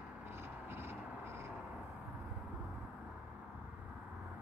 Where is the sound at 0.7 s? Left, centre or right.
Right.